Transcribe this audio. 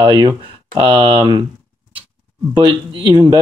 Value. But even better.